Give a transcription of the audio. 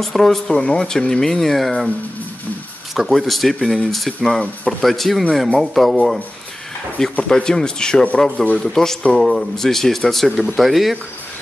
Устройства, но тем не менее в какой-то степени они действительно портативные. Мало того, их портативность еще оправдывает и то, что здесь есть отсек для батареек.